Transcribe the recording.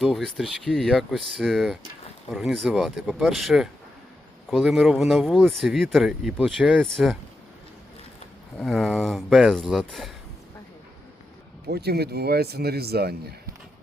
Довгі стрічки якось організувати. По-перше, коли ми робимо на вулиці, вітер і виходить безлад. Потім відбувається нарізання.